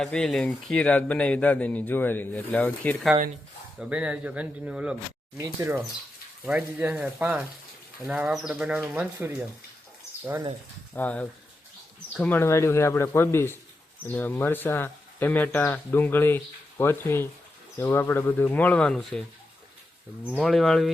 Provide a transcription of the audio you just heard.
પી લઈને ખીર આજ બનાવી દાદાની જુવારી, એટલે હવે ખીર ખાવાની. તો બનાવી જો કન્ટિન્યુ વ્લોગ. મિત્રો, વાગી જાય 5 અને હવે આપણે બનાવવાનું મંચુરિયન. તો અને હા, ખમણ વાળ્યું છે આપણે કોબીજ અને મરચાં, ટમેટા, ડુંગળી, કોથમીર એવું આપણે બધું મોળવાનું છે. મોળી વાળવી.